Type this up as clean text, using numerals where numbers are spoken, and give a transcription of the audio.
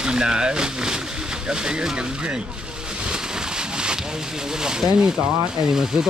Benny 早安，哎，你们时。